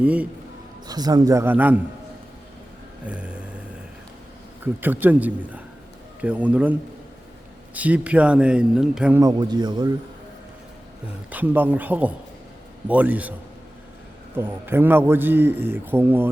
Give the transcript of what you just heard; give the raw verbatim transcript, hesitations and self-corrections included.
사상자가 난 그 격전지입니다. 오늘은 지피안에 있는 백마고지역을 탐방을 하고 멀리서 또 백마고지 공원.